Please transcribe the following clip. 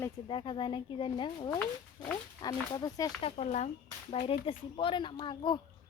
দেখা যায় না কি জানি না। ওই ওই আমি কত চেষ্টা করলাম, বাইরে হইতেছি পরে না মা গো।